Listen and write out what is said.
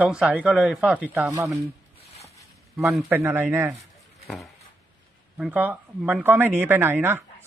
สงสัยก็เลยเฝ้าติดตามว่ามันเป็นอะไรแน่ มันก็ไม่หนีไปไหนนะ